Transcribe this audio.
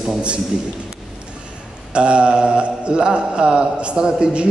Responsibility. La strategia.